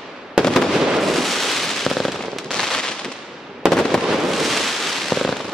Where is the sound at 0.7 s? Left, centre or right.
Centre.